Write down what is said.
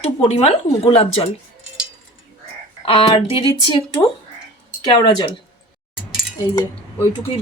একটু পরিমাণ গোলাপ জল, আর দিয়ে দিচ্ছি একটু কেওড়া জল। এই যে ওইটুকুই।